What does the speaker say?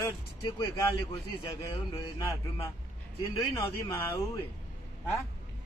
Ti kwĩkalĩ kũsisya ke ũndũ ĩnatuma. Syĩndũ ino thimaa ũu ĩ. Ha?